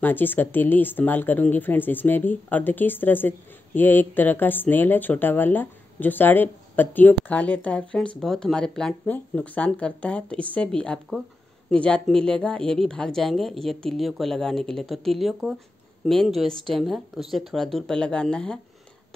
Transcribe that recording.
माचिस का तीली इस्तेमाल करूँगी फ्रेंड्स इसमें भी। और देखिए इस तरह से ये एक तरह का स्नेल है छोटा वाला, जो सारे पत्तियों खा लेता है फ्रेंड्स, बहुत हमारे प्लांट में नुकसान करता है। तो इससे भी आपको निजात मिलेगा, ये भी भाग जाएंगे ये तिलियों को लगाने के लिए। तो तिलियों को मेन जो स्टेम है उससे थोड़ा दूर पर लगाना है।